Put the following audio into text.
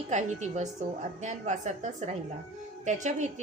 काही दिवस तो अज्ञातवासातच राहिला. त्याच्या.